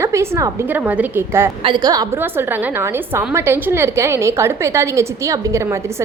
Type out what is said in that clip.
பேசினா அப்படிங்கிற மாதிரி கேட்க, அதுக்கு அபூர்வா சொல்றாங்க, நானே செம்ம டென்ஷன்ல இருக்கேன், என்னை கடுப்பேத்தாதீங்க சித்தி அப்படிங்கிற மாதிரி.